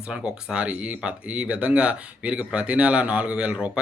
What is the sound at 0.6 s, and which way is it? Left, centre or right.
Speech, right.